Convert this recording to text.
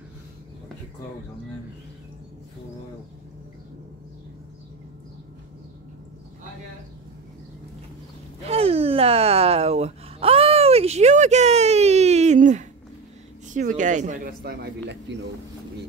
Watch your clothes on them. Full oil. Hello. Oh, it's you again. It's you again. Just like last time, I will let you know.